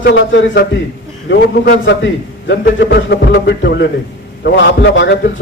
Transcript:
लाचारीसाठी, निवडणुकांसाठी जनतेचे प्रश्न प्रलंबित ठेवले नाही. त्यामुळे आपल्या भागातील.